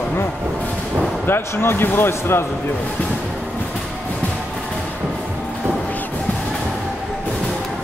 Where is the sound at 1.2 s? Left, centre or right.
Left.